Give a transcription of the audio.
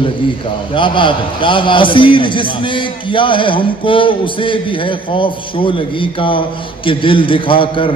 लगी का। क्या बात है, क्या बात है। असीर जिसने किया है हमको उसे भी है खौफ शोलगी का, कि दिल दिखाकर।